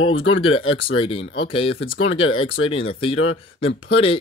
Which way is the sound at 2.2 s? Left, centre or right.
Left.